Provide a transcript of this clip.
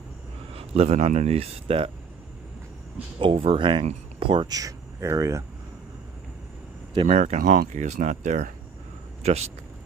Living underneath that overhang porch area. The American honky is not there. Just